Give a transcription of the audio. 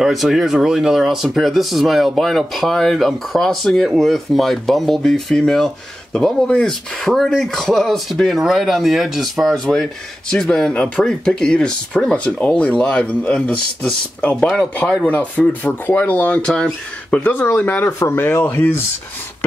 All right, so here's a really another awesome pair. This is my albino pied. I'm crossing it with my bumblebee female. The bumblebee is pretty close to being right on the edge as far as weight. She's been a pretty picky eater. She's pretty much an only live, and this albino pied went out food for quite a long time, but it doesn't really matter for male. He's